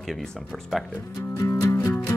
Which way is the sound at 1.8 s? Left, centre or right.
Left.